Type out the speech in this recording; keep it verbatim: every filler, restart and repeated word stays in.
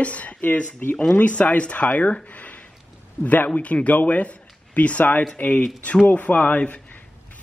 This is the only size tire that we can go with besides a two oh five.